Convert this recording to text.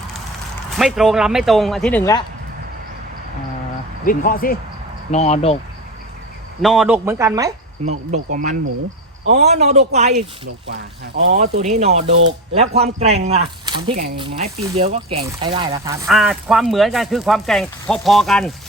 ไม่ตรงลำไม่ตรงอันที่หนึ่งแล้ว วิเคราะห์สิ หนอดก หนอดกเหมือนกันไหม หนอดกกว่ามันหมู อ๋อหนอดกกว่าอีก ดกกว่าครับ อ๋อตัวนี้หนอดกแล้วความแกร่งล่ะ ความแก่งไม้ปีเดียวก็แก่งใช้ได้แล้วครับ ความเหมือนกันคือความแกร่งพอๆกัน